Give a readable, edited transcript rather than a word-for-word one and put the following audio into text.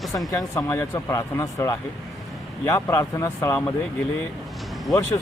अल्पसंख्याक समाजाचं प्रार्थना स्थळ आहे. या प्रार्थना स्थळामध्ये गेले वर्ष.